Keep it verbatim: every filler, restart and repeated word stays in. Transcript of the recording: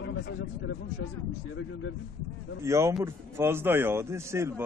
Mesaj attı, telefonum şarjı bitmişti, eve gönderdim. Yağmur fazla yağdı, sel.